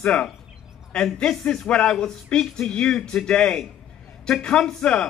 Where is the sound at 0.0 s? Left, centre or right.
Centre.